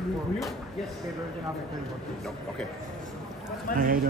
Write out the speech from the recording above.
No, okay. Hi, how you doing?